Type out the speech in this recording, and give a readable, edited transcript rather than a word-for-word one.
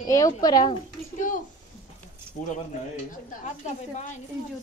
ये ऊपर आ। पूरा भरना है।